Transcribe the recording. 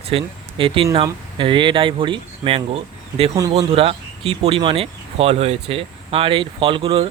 এটির নাম red ivory mango. দেখুন বন্ধুরা, কি পরিমাণে ফল হয়েছে। আর এই ফলগুলোর।